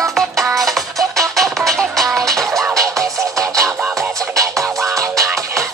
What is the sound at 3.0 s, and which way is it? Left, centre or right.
Music, right.